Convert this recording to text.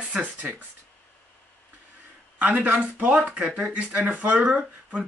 Gesetzestext. Eine Transportkette ist eine Folge von